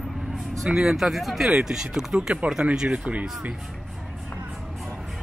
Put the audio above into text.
Sono diventati tutti elettrici, tuk tuk che portano in giro i turisti.